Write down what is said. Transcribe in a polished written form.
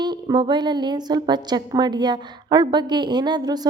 ಮೊಬೈಲಲ್ಲಿ ಸ್ವಲ್ಪ ಚೆಕ್ ಮಾಡಿದ್ಯಾ? ಅವಳ ಬಗ್ಗೆ ಏನಾದರೂ?